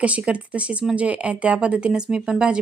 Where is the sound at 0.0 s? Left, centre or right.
Right.